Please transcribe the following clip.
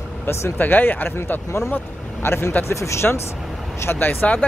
بس انت جاي عارف ان انت هتمرمط، عارف ان انت هتلف في الشمس، مش حد هيساعدك.